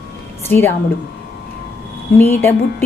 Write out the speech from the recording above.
శ్రీరాముడు. నీట బుట్టి.